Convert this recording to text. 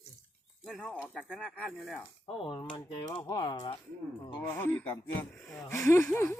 เงินเขาออกจากธนาคารอยู่แล้ว เขามั่นใจว่าพ่อละ เพราะว่าเขาดีตามเครื่อง เออ